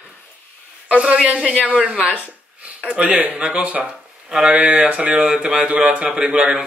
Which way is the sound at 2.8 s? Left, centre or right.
Right.